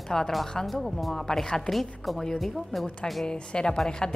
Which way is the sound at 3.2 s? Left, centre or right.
Left.